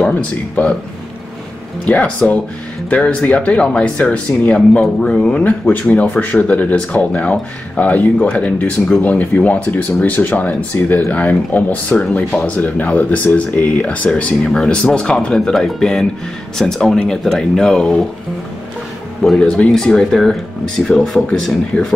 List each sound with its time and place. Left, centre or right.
0.0 s speech: left
1.9 s speech: left
19.2 s speech: centre